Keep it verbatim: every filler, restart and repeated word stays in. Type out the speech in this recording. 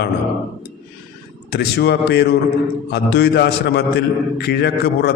തൃശ്ശിവപേരൂർ അദ്വൈതാശ്രമത്തിൽ കിഴക്ക് പുറ.